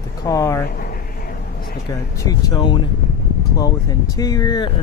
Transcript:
The car, it's like a two-tone cloth interior.